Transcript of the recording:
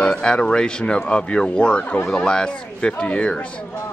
Adoration of your work over the last 50 years.